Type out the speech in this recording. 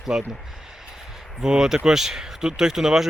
Складно. Бо також той, хто наважується.